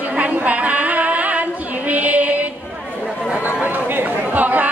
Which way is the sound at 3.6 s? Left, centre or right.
Right.